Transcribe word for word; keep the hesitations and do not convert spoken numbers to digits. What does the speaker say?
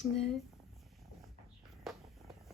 Şimdi.